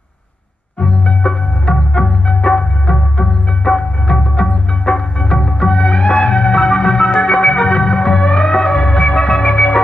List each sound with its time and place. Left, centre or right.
0.7 s music: left
8.7 s music: left
9.1 s music: left